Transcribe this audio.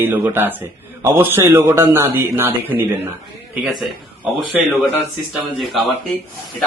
এই লোগোটা আছে। অবশ্যই লোগোটা না দেখে নিবেন না, ঠিক আছে? অবশ্যই লোগোটার সিস্টেমের যে কাভারটি, এটা।